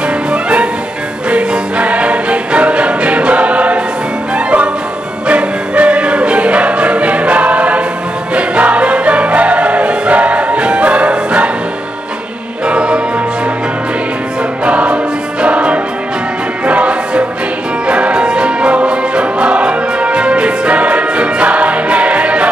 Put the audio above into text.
Quick, and it couldn't be worse. What will we ever be right? The night of the hair is ready first night. The overture is about to start. You cross your fingers and hold your heart. It's curtain time and.